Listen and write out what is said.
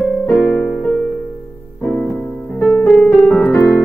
(no speech)